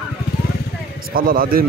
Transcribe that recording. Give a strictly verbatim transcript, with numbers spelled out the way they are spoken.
سبحان الله العظيم.